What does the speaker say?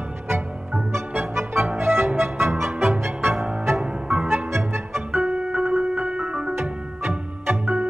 (no speech)